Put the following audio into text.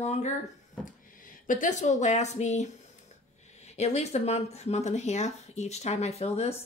Longer. But this will last me at least a month, month and a half each time I fill this.